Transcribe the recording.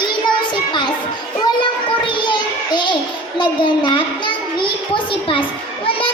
Ilaw si Paz, walang kuryente. Naghanap ng gripo si Paz, wala.